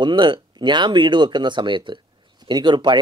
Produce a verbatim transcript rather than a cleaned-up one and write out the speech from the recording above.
ഒന്ന്, ഞാൻ വീട് വെക്കുന്ന സമയത്ത് എനിക്കൊരു പഴയ